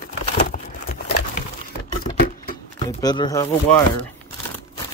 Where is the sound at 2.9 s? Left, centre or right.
Centre.